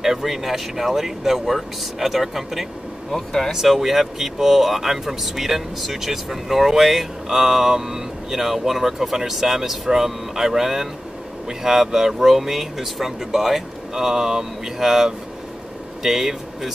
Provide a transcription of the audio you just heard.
Every nationality that works at our company. Okay. So we have people, I'm from Sweden, Suchie is from Norway, you know, one of our co-founders, Sam, is from Iran. We have Romy, who's from Dubai. We have Dave, who's